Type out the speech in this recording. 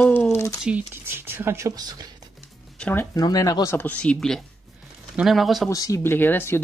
Oh, zitti, zitti, non ci posso credere. Cioè, non è una cosa possibile. Non è una cosa possibile che adesso io